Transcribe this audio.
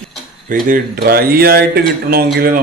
അപ്പോൾ ഇത് ഡ്രൈ ആയിട്ട് കിട്ടണമെങ്കിൽ.